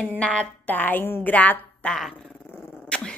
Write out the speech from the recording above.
Renata, ingrata.